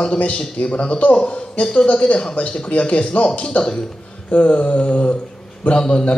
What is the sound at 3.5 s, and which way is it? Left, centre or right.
Speech, left.